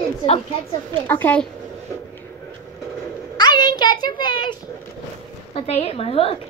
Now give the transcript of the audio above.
So you catch a fish. Okay. I didn't catch a fish, but they ate my hook.